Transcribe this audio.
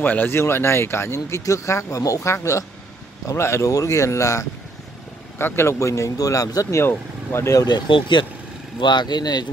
Phải là riêng loại này, cả những kích thước khác và mẫu khác nữa. Tóm lại ở đồ gỗ Đức Hiền là các cái lộc bình này chúng tôi làm rất nhiều và đều để khô kiệt. Và cái này chúng